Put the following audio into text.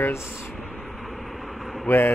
With